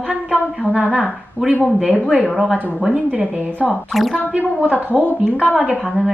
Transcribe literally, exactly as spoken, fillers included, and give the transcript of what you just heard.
환경 변화나 우리 몸 내부의 여러 가지 원인들에 대해서 정상 피부보다 더욱 민감하게 반응을